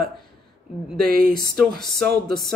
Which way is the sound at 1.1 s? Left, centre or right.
Right.